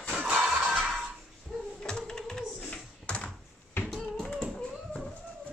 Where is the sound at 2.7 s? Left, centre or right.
Left.